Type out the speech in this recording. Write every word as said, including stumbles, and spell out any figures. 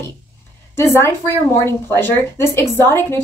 Designed for your morning pleasure, this exotic